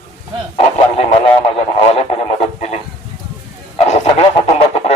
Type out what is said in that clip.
खूप चांगली मला, माझ्या भावाला तिने मदत केली. असं सगळ्या कुटुंबाचं प्रेम.